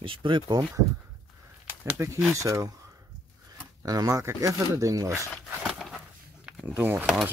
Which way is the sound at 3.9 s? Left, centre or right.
Right.